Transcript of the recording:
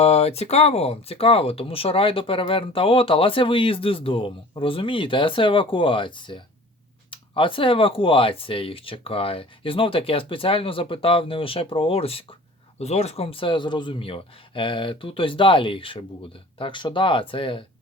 Цікаво, цікаво, тому що Райдо перевернута Отал, а це виїзди з дому. Розумієте, а це евакуація. А це евакуація їх чекає. І знов таки, я спеціально запитав не лише про Орськ. З Орськом все зрозуміло. Тут ось далі їх ще буде. Так що да, це.